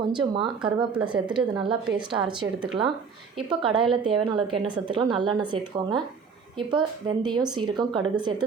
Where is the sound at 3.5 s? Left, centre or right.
Right.